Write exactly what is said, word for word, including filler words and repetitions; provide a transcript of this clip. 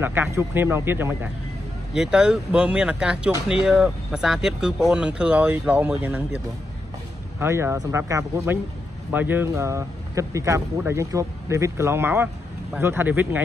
ឱកាសជួបគ្នាម្ដងទៀតយ៉ាងម៉េចដែរ? និយាយទៅបើមានឱកាសជួបគ្នាភាសាទៀតគឺបងអូននឹងធ្វើឲ្យល្អមើលជាងហ្នឹងទៀតបង។ ហើយសម្រាប់ការប្រកួតវិញបើយើងគិតពីការប្រកួតដែលយើងជួប David កន្លងមកយល់ថា David ថ្ងៃ